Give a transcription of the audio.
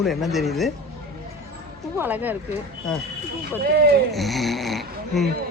என்ன தெரியுது? பூ அழகா இருக்கு. ஆ. பூ. ம்.